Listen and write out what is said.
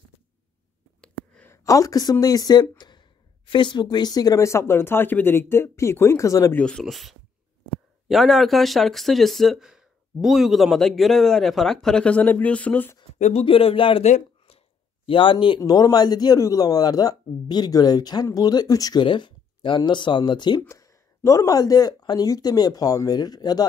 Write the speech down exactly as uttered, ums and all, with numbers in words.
Alt kısımda ise Facebook ve Instagram hesaplarını takip ederek de Pi Coin kazanabiliyorsunuz. Yani arkadaşlar, kısacası bu uygulamada görevler yaparak para kazanabiliyorsunuz ve bu görevler de yani normalde diğer uygulamalarda bir görevken burada üç görev. Yani nasıl anlatayım? Normalde hani yüklemeye puan verir ya da.